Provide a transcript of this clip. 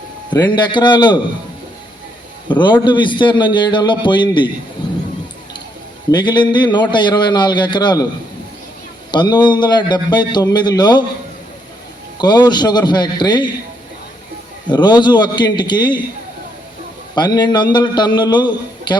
2 ఎకరాలు రోడ్డు విస్తీర్ణం చేయడంలో పోయింది. మిగిలింది 124 ఎకరాలు. 1979లో కోవూరు షుగర్ ఫ్యాక్టరీ రోజు ఒక్కింటికి 1200 టన్నులు.